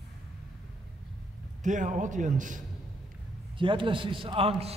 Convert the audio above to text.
Dear audience, the Atlases aren't.